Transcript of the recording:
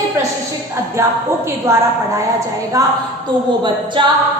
प्रशिक्षित अध्यापकों के द्वारा पढ़ाया जाएगा तो वो बच्चा